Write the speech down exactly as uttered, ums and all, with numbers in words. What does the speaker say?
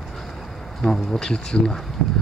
А вот Литвина.